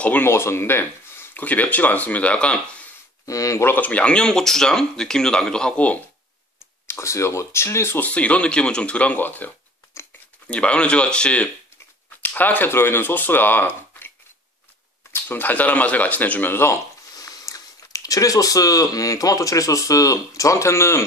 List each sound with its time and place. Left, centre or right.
0.0 s speech: left
0.3 s speech: left; by 2.6 s centre
3.3 s speech: left
3.6 s speech: left
6.9 s speech: left
8.1 s speech: centre
9.9 s a sound: left
10.5 s speech: centre
15.1 s speech: left
17.2 s speech: left